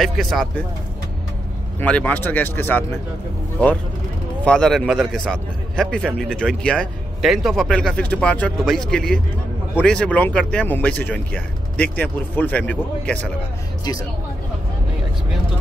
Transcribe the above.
Wife के साथ में, हमारे मास्टर गेस्ट के साथ में और father and mother के साथ में हैप्पी फैमिली ने ज्वाइन किया है। 10th of April का फिक्स डिपार्चर दुबई के लिए, पुणे से बिलोंग करते हैं, मुंबई से ज्वाइन किया है। देखते हैं पूरी फुल फैमिली को कैसा लगा। जी सर। नहीं, एक्सपीरियंस तो।